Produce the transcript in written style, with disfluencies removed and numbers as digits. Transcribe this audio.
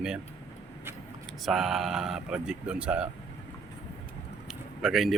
Yan. Sa project doon sa bagay hindi.